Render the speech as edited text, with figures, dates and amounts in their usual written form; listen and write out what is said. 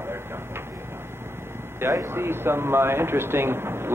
I see some interesting